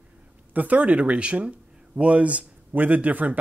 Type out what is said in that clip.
The third iteration was with a different